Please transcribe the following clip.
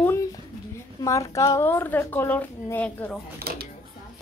Un marcador de color negro.